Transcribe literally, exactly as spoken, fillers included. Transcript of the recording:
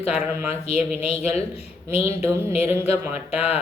காரணமாகிய வினைகள் மீண்டும் நெருங்க மாட்டா.